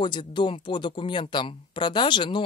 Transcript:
Дом по документам продажи, но